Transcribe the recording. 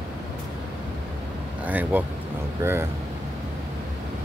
I ain't walking through no grass.